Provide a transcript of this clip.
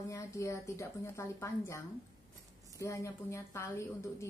Dia tidak punya tali panjang, dia hanya punya tali untuk di